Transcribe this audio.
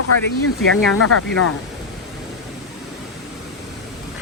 ค่อยได้ยินเสียงหยังเนาะค่ะพี่น้อง